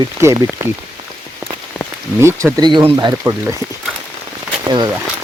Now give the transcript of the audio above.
बिटकी आहे बिटकी. मीच छत्री घेऊन बाहेर पडलोय. हे बघा.